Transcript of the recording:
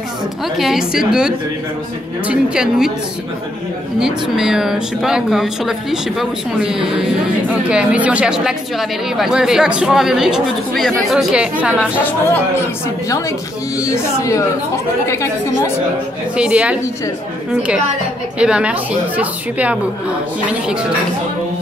Ok. Et c'est de Tin Can Knit, mais je sais pas où, sur l'appli, je sais pas où sont les. Ok, mais si on cherche Flax sur Ravelry, on va le trouver. Ouais, Flax sur Ravelry, tu peux trouver, y a pas de souci. Ok, ça marche. Franchement, c'est bien écrit, c'est franchement pour quelqu'un qui commence, C'est idéal. Nickel. Ok. Eh ben merci, c'est super beau. Il est magnifique ce truc.